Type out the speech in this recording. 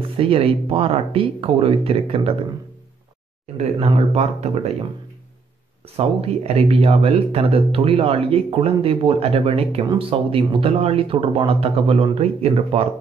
செயலை பாராட்டி கௌரவித்திருக்கின்றது. என்று நாங்கள் பார்த்த விடயம், சவுதி அரேபியாவில் தனது தொழிலாளியை குழந்தை போல் அரவணைக்கும் சவுதி முதலாளி தொடர்பான தகவல் ஒன்றை இன்று பார்த்தோம்.